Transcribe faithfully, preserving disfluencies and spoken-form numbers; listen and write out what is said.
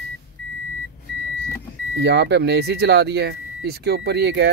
यहाँ पे हमने ए सी चला दिया है, इसके ऊपर ये एक।